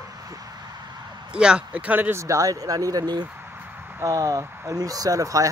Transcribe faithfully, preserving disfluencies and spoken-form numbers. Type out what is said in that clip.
Yeah, it kinda just died, and I need a new, uh, a new set of hi-hats.